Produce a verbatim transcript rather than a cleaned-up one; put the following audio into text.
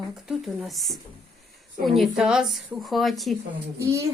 Так, тут у нас унітаз у хаті і.